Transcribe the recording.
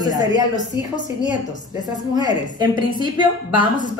Entonces serían los hijos y nietos de esas mujeres. En principio, vamos.